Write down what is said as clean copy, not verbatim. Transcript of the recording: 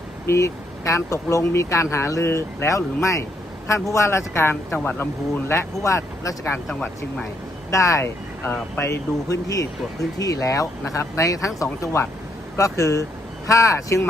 มีการตกลงมีการหารือแล้วหรือไม่ ท่านผู้ว่าราชการจังหวัดลำพูน และผู้ว่าราชการจังหวัดเชียงใหม่ได้ ไปดูพื้นที่ตรวจพื้นที่แล้วนะครับ ในทั้งสองจังหวัดก็คือถ้าเชียงใหม่